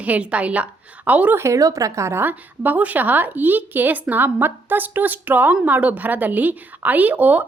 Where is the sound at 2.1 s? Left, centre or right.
Right.